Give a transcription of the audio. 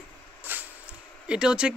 এটা হচ্ছে।